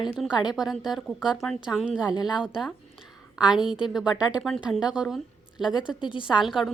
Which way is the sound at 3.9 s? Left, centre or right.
Centre.